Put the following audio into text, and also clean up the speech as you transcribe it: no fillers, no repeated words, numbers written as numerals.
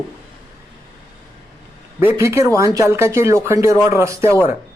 बेफिकीर वाहन चालकाचे लोखंडी रॉड रस्त्यावर.